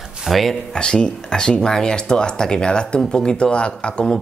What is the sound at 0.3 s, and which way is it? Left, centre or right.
Speech, centre.